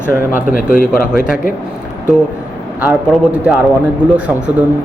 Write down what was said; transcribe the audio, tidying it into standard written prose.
মাধ্যমে তৈরি করা হয়ে থাকে। তো আর পরবর্তীতে আরও অনেকগুলো সংশোধন।